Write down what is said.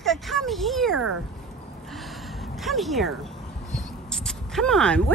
Come here. Come here. Come on.